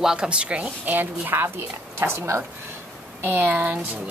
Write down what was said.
Welcome screen, and we have the testing mode. And